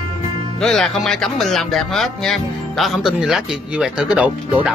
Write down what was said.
Nói là không ai cấm mình làm đẹp hết nha. Đó, không tin thì lát chị quẹt thử cái độ đậm.